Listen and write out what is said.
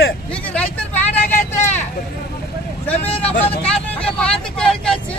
ಈಗ ರೈತರು ಬ್ಯಾಡ ಆಗೈತೆ. ಜಮೀರ್ ಅಹಮದ್ ಖಾನ್ಗೆ ಮಾತು ಕೇಳ್ಕೇಸಿ.